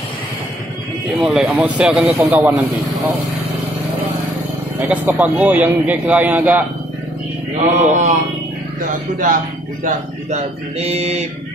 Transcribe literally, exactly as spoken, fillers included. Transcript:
Nanti mulai, mau share kan ke kawan-kawan nanti. Oh. Mereka suka pago yang kira yang agak No, aku udah udah udah Philip.